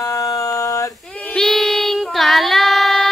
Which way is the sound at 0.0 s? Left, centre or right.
Centre.